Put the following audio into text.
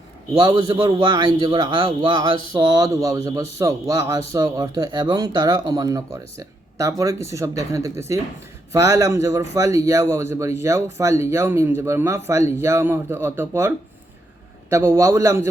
Wow জবর ওয়া, আইন জবর আ, ওয়া আ সদ, ওয়াও জবর স, ওয়া আ স অর্থ এবং তারা অমান্য করেছে। তারপরে কিছু শব্দ এখানে দেখতেছি। ফাল আম জবর ফাল, ইয়া ওয়াও জবর ইয়াও, ফাল ইয়াও মিম জবর মা, ফাল ইয়াও মা অর্থ অতঃপর। তারপর ওয়াও লাম।